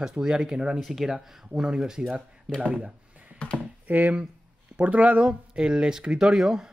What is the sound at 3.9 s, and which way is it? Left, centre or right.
Speech, right.